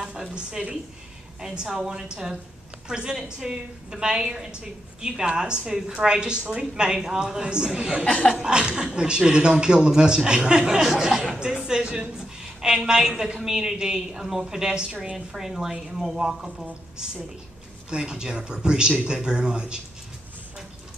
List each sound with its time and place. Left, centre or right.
0.1 s a woman's voice: right
1.4 s a woman's voice: centre
5.7 s a woman's voice: centre
8.0 s speech: left
8.4 s a woman's voice: centre
17.8 s speech: right